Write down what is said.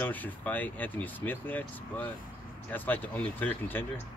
Jones should fight Anthony Smith next, but that's like the only clear contender.